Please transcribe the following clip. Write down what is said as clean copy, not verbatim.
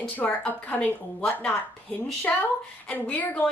Into our upcoming Whatnot pin show, and we are going